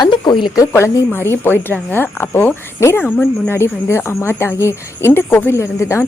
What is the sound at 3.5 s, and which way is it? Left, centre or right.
Speech, left.